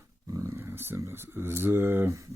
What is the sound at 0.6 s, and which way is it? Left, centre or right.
Speech, right.